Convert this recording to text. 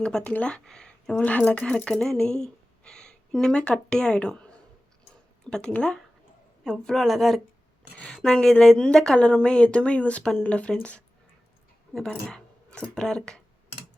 இங்கே பார்த்தீங்களா எவ்வளோ அழகாக இருக்குன்னு. நெய் இன்னுமே கட்டியாகிடும். பார்த்தீங்களா எவ்வளோ அழகாக இருக்குது. நாங்கள் இதில் எந்த கலருமே எதுவுமே யூஸ் பண்ணல ஃப்ரெண்ட்ஸ். இங்கே பாருங்கள், சூப்பராக இருக்குது.